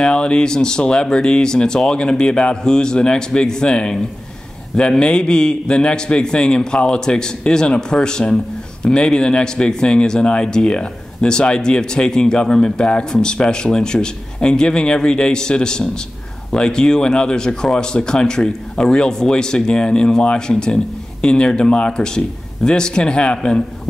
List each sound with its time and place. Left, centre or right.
0.0 s speech: centre